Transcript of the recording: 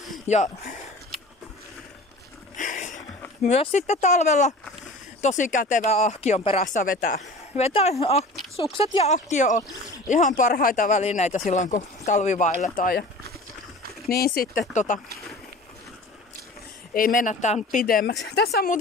Ja myös sitten talvella tosi kätevä ahkion perässä vetää. Vetää sukset ja ahkio on ihan parhaita välineitä silloin, kun talvi vaelletaan. Ja niin sitten ei mennä tämän pidemmäksi. Tässä on muuten